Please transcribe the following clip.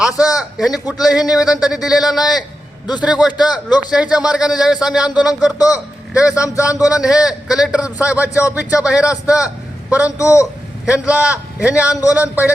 असं ह्यांनी कुठलंही निवेदन त्यांनी दिलेलं नाही. दुसरी गोष्ट, लोकशाहीच्या मार्गाने ज्यावेळेस आम्ही आंदोलन करतो त्यावेळेस आमचं आंदोलन हे कलेक्टर साहेबांच्या ऑफिसच्या बाहेर असतं, परंतु ह्यांनी आंदोलन पहिल्या.